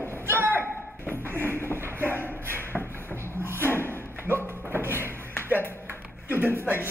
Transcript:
No. 4, 4, 5.